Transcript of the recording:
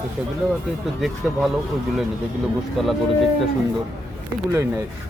সেগুলো আর কি একটু দেখতে ভালো, ওইগুলোই নেয়। যেগুলো গোশতলা গরু দেখতে সুন্দর, এগুলোই নেয়।